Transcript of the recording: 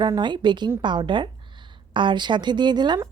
নয়, baking powder. আর সাথে দিয়ে দিলাম।